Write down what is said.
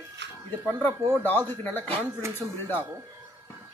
இது பண்ணுறப்போ டாகுக்கு நல்ல கான்ஃபிடென்ஸும் பில்ட் ஆகும்.